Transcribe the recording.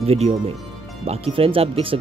Video में। बाकी friends आप देख सकते।